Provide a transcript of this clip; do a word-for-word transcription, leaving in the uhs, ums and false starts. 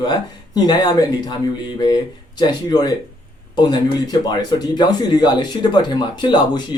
ညှိနှိုင်းရမယ့်အနေအထားမျိုးလေးပဲကျန်ရှိတော့တဲ့ပုံစံမျိုးလေးဖြစ်ပါတယ်ဆိုတော့ဒီအပြောင်းရွှေ့လေးကလည်းရှေ့တစ်ပတ်ထဲမှာဖြစ်လာဖို့ရှိ။